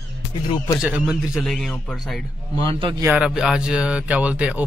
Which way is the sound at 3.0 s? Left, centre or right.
Centre.